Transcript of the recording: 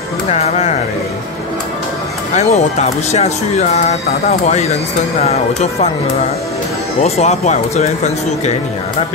你哪嘛嘞？啊，因为我打不下去啊，打到怀疑人生啊，我就放了啊。我说啊，不然我这边分数给你啊，那。